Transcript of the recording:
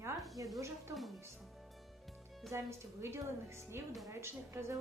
Я дуже втомився. Замість виділених слів доречний.